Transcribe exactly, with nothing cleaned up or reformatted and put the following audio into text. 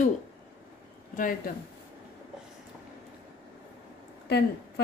Two. Write down. Ten.